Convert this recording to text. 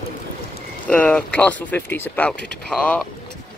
The Class 450 is about to depart.